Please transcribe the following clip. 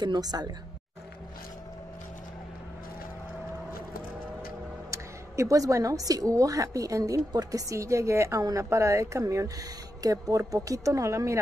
Que no salga. Y pues bueno, sí hubo happy ending porque sí llegué a una parada de camión que por poquito no la miraba.